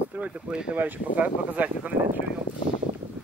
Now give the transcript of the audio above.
Строй такой, товарищу, показать, как он живьем.